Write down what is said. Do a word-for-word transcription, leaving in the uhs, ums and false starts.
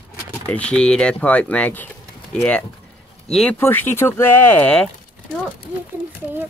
And she in her pipe, Meg. Yeah. You pushed it up there. Look, you can see it.